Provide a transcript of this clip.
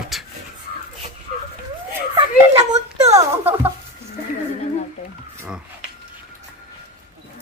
തട്ടില്ല മുത്തോ. ആ.